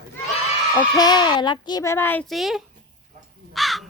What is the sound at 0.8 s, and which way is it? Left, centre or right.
A child's voice, centre.